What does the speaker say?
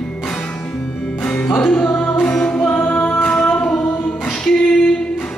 Одна у бабушки.